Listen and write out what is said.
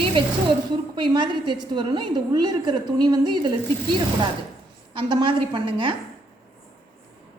வச்சு ஒரு சுருக்கு பை மாதிரி தைச்சிட்டு வரணும். இந்த உள்ளே இருக்கிற துணி வந்து இதில் சிக்கிடக்கூடாது, அந்த மாதிரி பண்ணுங்க.